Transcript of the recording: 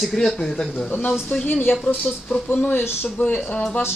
Секретные и так далее. Навздогін я просто пропоную, щоб ваш.